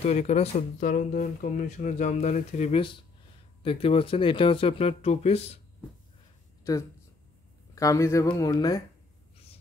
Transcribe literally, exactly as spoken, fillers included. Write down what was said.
তৈরি করা। সব দারুণ দারুণ কম্বিনেশনের জামদানি থ্রি পিস দেখতে পাচ্ছেন। এটা হচ্ছে আপনার টু পিস, এটা কামিজ এবং ওড়নায়।